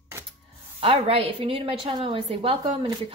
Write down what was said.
All right, if you're new to my channel, I want to say welcome, and if you're